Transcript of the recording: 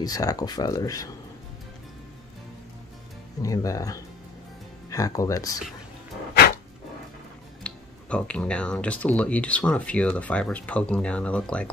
These hackle feathers. Any of the hackle that's poking down, just a little, you just want a few of the fibers poking down to look like